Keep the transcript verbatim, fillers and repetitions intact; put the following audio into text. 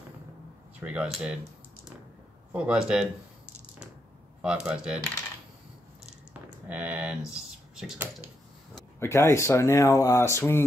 Three guys dead. Four guys dead. Five guys dead. And six guys dead. Okay, so now uh, swinging.